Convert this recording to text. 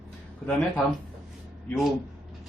그 다음에 다음 요.